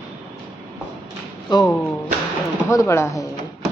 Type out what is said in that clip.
ओ बहुत बड़ा है।